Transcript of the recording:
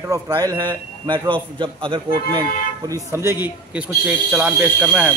Matter of trial है, matter of जब अगर कोर्ट में पुलिस समझेगी कि इसको चालान पेश करना है।